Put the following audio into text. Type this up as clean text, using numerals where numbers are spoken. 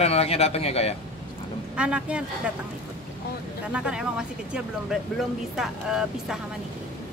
Anaknya datang ya, Kak, ya? Anaknya datang ikut. Karena kan emang masih kecil, belum bisa pisah sama Niki.